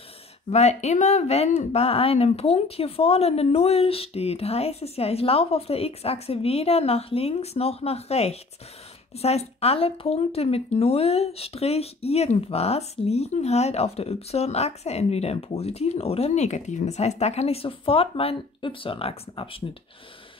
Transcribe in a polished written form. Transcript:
Weil immer wenn bei einem Punkt hier vorne eine 0 steht, heißt es ja, ich laufe auf der x-Achse weder nach links noch nach rechts. Das heißt, alle Punkte mit 0 Strich irgendwas liegen halt auf der y-Achse entweder im Positiven oder im Negativen. Das heißt, da kann ich sofort meinen y-Achsenabschnitt